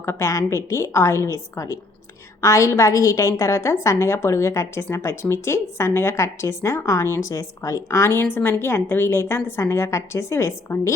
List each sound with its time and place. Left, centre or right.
0.0 s a woman's voice: left